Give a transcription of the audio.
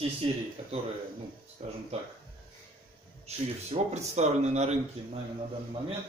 Те серии, которые, ну, скажем так, шире всего представлены на рынке нами на данный момент.